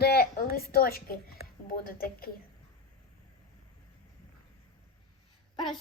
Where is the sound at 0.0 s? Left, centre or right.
Left.